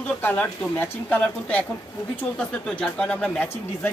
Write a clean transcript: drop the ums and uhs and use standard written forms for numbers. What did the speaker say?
সুন্দর কালার, তো matching colour কিন্তু এখন খুবই চলতেছে, তো যার কারণে আমরা ম্যাচিং ডিজাইন।